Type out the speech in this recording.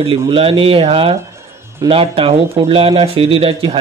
मुलाने हा ना टाहो फोडला ना शरीराची.